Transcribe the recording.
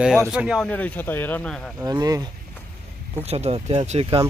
बस पनि आउने रहेछ त, हेर न। अनि पुग्छ त त्यहाँ चाहिँ काम।